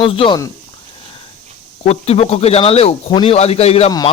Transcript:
মানুষজন কর্তৃপক্ষকে জানালেও খনি আধিকারিকরা।